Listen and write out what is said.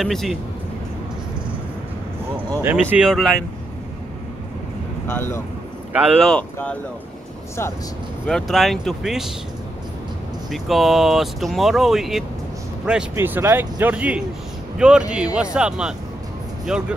Let me see. Oh, Let me see your line. Καλό. Καλό. Καλό. Sharks. We are trying to fish because tomorrow we eat fresh fish, right? Georgie? Georgie, what's up, man? Your